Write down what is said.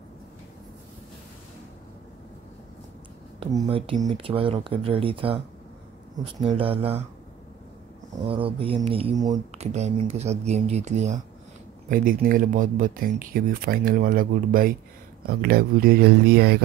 तो मैं टीममेट के पास रॉकेट रेडी था, उसने डाला और भाई हमने इमोट के टाइमिंग के साथ गेम जीत लिया। भाई देखने के लिए बहुत बहुत thank you. अभी फाइनल वाला गुड बाय, अगला वीडियो जल्दी आएगा।